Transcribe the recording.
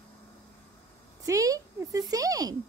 See? It's the same.